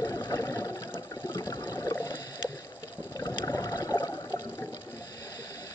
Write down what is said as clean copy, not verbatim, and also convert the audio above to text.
(no speech)